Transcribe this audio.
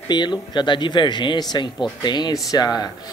Pelo já dá divergência, impotência.